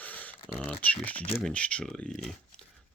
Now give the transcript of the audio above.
39, czyli